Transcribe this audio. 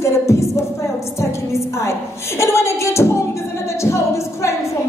Got a piece of firewood stuck in his eye. And when I get home, there's another child who's crying from